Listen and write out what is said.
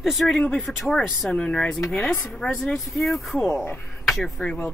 This reading will be for Taurus, Sun, Moon, Rising, Venus. If it resonates with you, cool. It's your free will.